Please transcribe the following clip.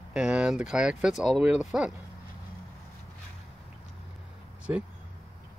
And the kayak fits all the way to the front. See?